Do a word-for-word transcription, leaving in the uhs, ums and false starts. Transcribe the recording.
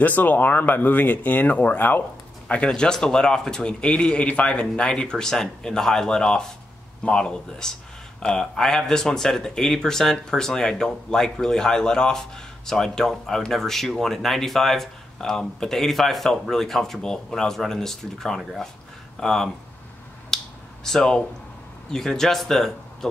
This little arm, by moving it in or out, I can adjust the let off between eighty, eighty-five, and ninety percent in the high let off model of this. Uh, I have this one set at the eighty percent. Personally, I don't like really high let off, so I don't, I would never shoot one at ninety-five, um, but the eighty-five felt really comfortable when I was running this through the chronograph. Um, so you can adjust the, the